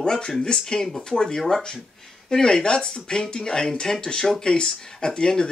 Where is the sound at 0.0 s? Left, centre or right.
Left.